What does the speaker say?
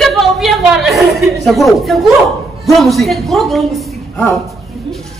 C'est pas, viens voir. C'est gros. C'est gros. Gros moustique. C'est gros, gros moustique. Ah.